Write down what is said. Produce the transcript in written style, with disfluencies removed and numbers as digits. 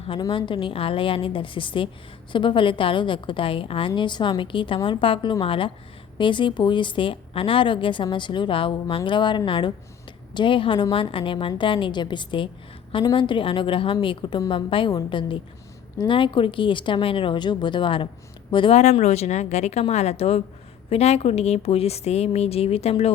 హనుమంతుని ఆలయాన్ని దర్శిస్తే శుభ ఫలితాలు దక్కుతాయి. ఆంజనేయ స్వామికి తమలపాకులు మాల వేసి పూజిస్తే అనారోగ్య సమస్యలు రావు. మంగళవారం నాడు జై హనుమాన్ అనే మంత్రాన్ని జపిస్తే హనుమంతుడి అనుగ్రహం మీ కుటుంబంపై ఉంటుంది. వినాయకుడికి ఇష్టమైన రోజు బుధవారం. బుధవారం రోజున గరికమాలతో వినాయకుడిని పూజిస్తే మీ జీవితంలో.